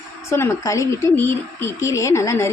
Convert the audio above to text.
So நம்ம கழுவிட்டு கீரையை நல்லா.